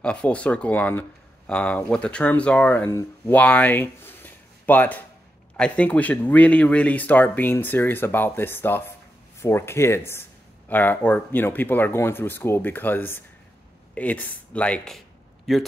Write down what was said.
full circle on what the terms are and why. But I think we should really, really start being serious about this stuff for kids or, you know, people are going through school, because it's like you're